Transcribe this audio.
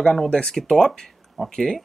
Jogar no desktop, ok?